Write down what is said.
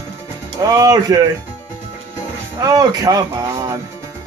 Okay. Oh, come on.